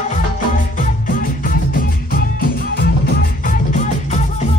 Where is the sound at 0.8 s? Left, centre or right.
Left.